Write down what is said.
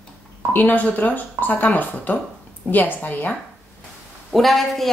Y nosotros sacamos foto. Ya estaría. Una vez que ya